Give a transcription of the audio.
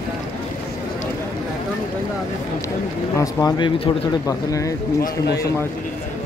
आसमान पे भी थोड़े थोड़े बादल हैं, it means के मौसम आज।